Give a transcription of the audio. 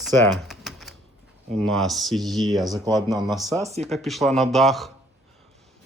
Це у нас є закладна насос, яка пішла на дах.